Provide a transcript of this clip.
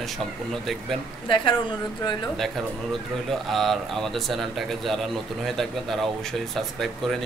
সম্পূর্ণ দেখবেন, দেখার অনুরোধ রইল। দেখার অনুরোধ রইল। আর আমাদের চ্যানেলটাকে যারা নতুন হয়ে থাকবেন তারা অবশ্যই সাবস্ক্রাইব করে।